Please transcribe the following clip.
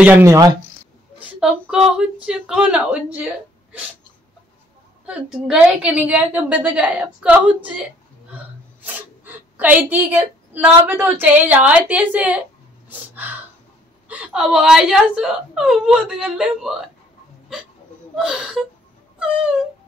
नहीं आए। अब का हुज्जे, का ना हुज्जे, गए कि नहीं गए, कि बिद गए, अब का हुज्जे? कही थी कि ना बिदो, चले जाए तैसे। अब आ जा सो, अब बहुत गल्ले मार।